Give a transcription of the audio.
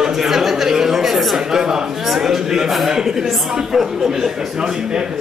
Certaines avec.